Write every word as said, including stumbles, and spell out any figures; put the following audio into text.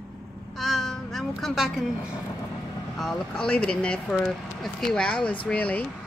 Um, and we'll come back and, oh look, I'll leave it in there for a, a few hours really.